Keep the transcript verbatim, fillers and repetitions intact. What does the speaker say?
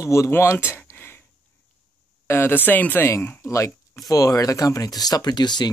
Would want uh, the same thing, like for the company to stop producing.